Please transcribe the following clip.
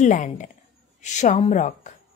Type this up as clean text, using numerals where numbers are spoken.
Ireland shamrock.